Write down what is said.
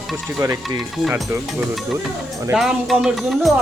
পুষ্টিকর একটি খাদ্য গরুর দুধ। অনেক দাম কমের জন্য।